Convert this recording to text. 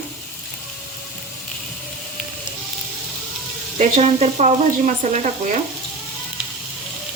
त्याच्यानंतर पावभाजी मसाला टाकूया.